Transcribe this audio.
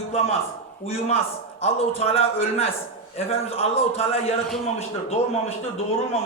Uyuklamaz, uyumaz. Allahu Teala ölmez. Efendimiz Allahu Teala yaratılmamıştır, doğmamıştır, doğurulmamıştır.